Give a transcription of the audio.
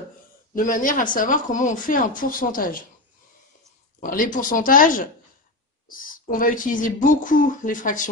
de manière à savoir comment on fait un pourcentage. Alors, les pourcentages, on va utiliser beaucoup les fractions.